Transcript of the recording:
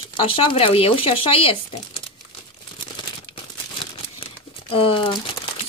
Așa vreau eu și așa este.